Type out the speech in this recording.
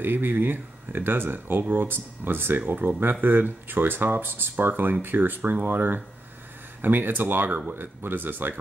ABV? It doesn't. Old World, what does it say? Old World method, choice hops, sparkling pure spring water. I mean, it's a lager. What is this, like?